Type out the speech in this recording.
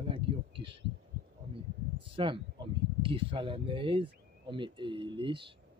Legjobb kis ami szem, ami kifele néz, ami él is.